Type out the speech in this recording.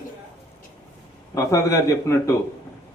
ప్రసాద్ గారు చెప్పినట్టు.